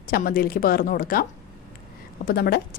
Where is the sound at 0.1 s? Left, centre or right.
Left.